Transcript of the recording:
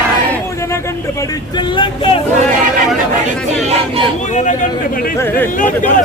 സൂചന കണ്ട് പഠിച്ചില്ലെങ്കിൽ, സൂചന കണ്ട് പഠിച്ചില്ലെങ്കിൽ.